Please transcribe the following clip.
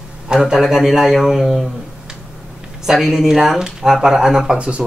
Ano talaga nila yung sarili nilang paraan ng pagsusulat.